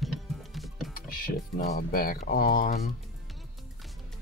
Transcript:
Shift knob back on.